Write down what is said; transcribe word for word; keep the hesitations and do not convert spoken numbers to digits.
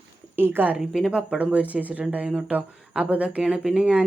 ഈ കറി. പിന്നെ പപ്പടം പൊരിച്ച് വെച്ചിട്ടുണ്ടായിരുന്നു കേട്ടോ. അപ്പോൾ ഇതൊക്കെയാണ്. പിന്നെ ഞാൻ.